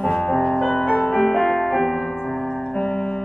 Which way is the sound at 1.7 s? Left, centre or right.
Centre.